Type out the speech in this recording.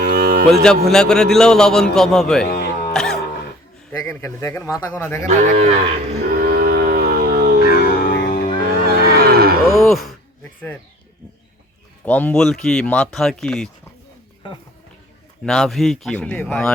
কলজা ভুনা করে দিলেও লবণ কম হবে। দেখেন খালি, দেখেন মাথা কোনা দেখেন। ওহ, দেখছেন? কম্বল কি, মাথা কি, নাভি কি। আসলে ভাই।